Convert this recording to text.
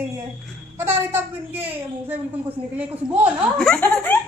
है, पता नहीं तब इनके मुंह से बिल्कुल कुछ निकले, कुछ बोलो।